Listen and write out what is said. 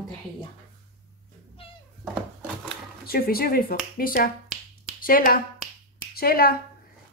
تحية. شوفي شوفي فوق بيشا، شيلا شيلا.